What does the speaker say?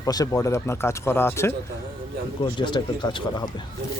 পাশে বর্ডারে আপনার কাজ করা আছে, গর্জিয়াস টাইপের কাজ করা হবে।